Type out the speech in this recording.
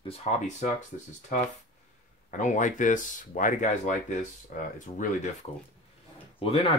This hobby sucks. This is tough. I don't like this. Why do guys like this? It's really difficult. Well, then I